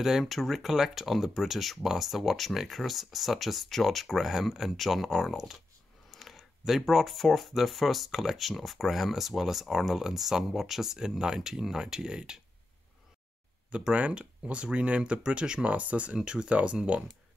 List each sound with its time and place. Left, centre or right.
0.3 s speech: centre
13.9 s speech: right